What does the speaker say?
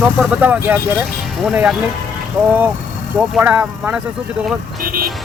Shop પર બતાવવા ગયા અત્યારે હું ને યાજ્ઞિક, તો શોપવાળા માણસે શું કીધું ખબર?